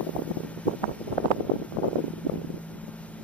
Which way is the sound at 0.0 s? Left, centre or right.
Left.